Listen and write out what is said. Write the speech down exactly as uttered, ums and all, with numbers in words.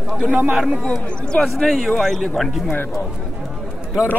त्यो नमार्नुको उपज नै यो अहिले घन्टीमय भयो। र।